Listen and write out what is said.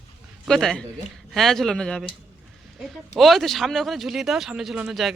কোথায়? হ্যাঁ, ঝুলানো যাবে। ওই তো সামনে, ওখানে ঝুলিয়ে দাও, সামনে ঝুলানোর জায়গা।